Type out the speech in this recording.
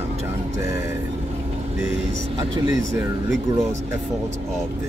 And this actually is a rigorous effort of the